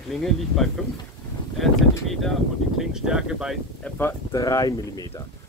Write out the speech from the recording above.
Klinge liegt bei 5 cm und die Klingenstärke bei etwa 3 mm.